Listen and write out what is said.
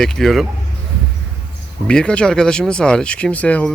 Bekliyorum. Birkaç arkadaşımız hariç kimse hobi